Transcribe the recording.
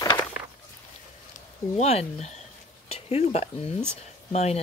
1, 2 buttons minus.